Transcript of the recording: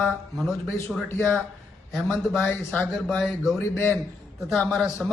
મનોજભાઈ સોરઠિયા, હેમંતભાઈ, સાગરભાઈ, ગૌરીબેન તથા અમારા સમગ્ર